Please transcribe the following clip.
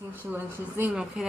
Cintilantezinho, que ele